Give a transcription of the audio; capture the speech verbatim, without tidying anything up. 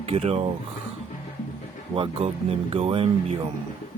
Groch łagodnym gołębiom.